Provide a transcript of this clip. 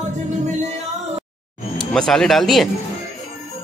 मसाले डाल दिए।